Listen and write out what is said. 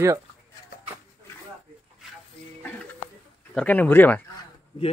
Yuk. Terken yang mburi ya, Mas?